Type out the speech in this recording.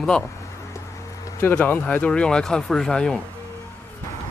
不到。这个展望台就是用来看富士山用的。